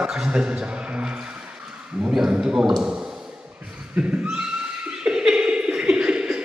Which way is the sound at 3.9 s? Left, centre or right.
Right.